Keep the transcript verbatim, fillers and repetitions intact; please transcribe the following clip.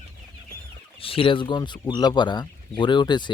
সিরাজগঞ্জ উল্লাপাড়া গড়ে উঠেছে।